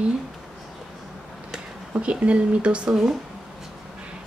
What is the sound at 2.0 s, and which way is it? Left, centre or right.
Speech, right.